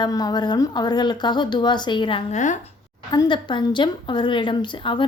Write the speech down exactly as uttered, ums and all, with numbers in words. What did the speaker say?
அவர்களும் அவர்களுக்காக துவா செய்கிறாங்க. அந்த பஞ்சம் அவர்களிடம் அவர்.